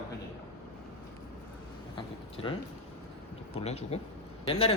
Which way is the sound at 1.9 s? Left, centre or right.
Centre.